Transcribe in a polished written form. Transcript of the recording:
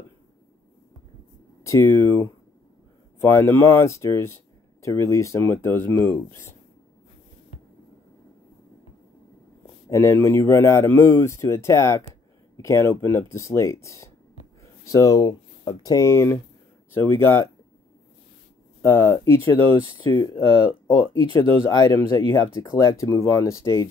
To find the monsters to release them with those moves. And then when you run out of moves to attack, you can't open up the slates. So obtain. So we got each of those items that you have to collect to move on to stage.